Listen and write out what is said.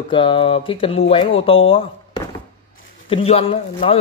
Cái kênh mua bán ô tô á, kinh doanh á, nói.